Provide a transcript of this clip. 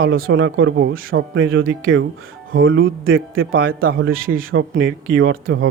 আলোচনা করব স্বপ্নে যদি কেউ হলুদ দেখতে পায় তাহলে সেই স্বপ্নের কী অর্থ হবে।